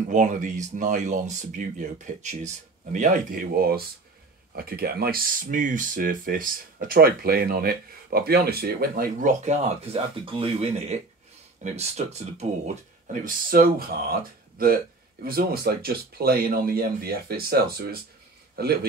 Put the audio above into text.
One of these nylon Subbuteo pitches, and the idea was I could get a nice smooth surface. I tried playing on it, but I'll be honest with you, it went like rock hard because it had the glue in it and it was stuck to the board, and it was so hard that it was almost like just playing on the MDF itself. So it was a little bit